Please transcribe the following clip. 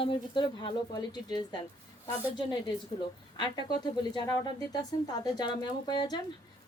দামের ভিতরে ভালো কোয়ালিটির ড্রেস দেন, তাদের জন্য এই ড্রেসগুলো। আর একটা কথা বলি, যারা অর্ডার দিতে আসেন তাদের যারা মেমো পাওয়া যান।